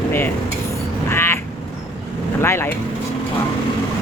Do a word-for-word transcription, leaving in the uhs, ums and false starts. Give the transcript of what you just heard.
นี่ อ่า น้ำลายไหล